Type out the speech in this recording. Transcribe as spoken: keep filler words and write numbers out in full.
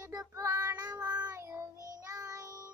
പ്രാണവായുവിനായി.